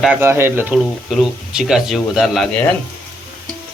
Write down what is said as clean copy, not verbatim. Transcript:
બટાકા છે એટલે થોડું પેલું ચિકાસ જેવું વધારે લાગે હે ને.